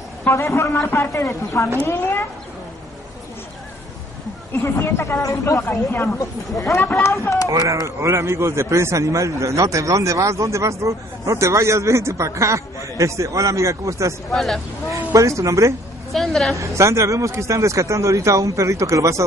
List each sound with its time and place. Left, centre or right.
0.3 s a man's voice: left
1.8 s a woman's voice: left
4.6 s a woman's voice: left
6.1 s a man's voice: left
6.8 s speech: left
7.1 s a man's voice: left
7.4 s a man's voice: right
14.3 s speech: centre
15.1 s a man's voice: right
16.1 s a woman's voice: centre
16.5 s a man's voice: right